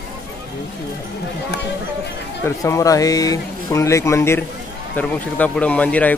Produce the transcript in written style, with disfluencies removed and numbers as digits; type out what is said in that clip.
तर समोर आहे कुंडलिक मंदिर. तर बघू शकता पुढं मंदिर आहे.